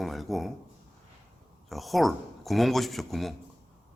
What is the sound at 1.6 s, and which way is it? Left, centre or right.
A man's voice, centre.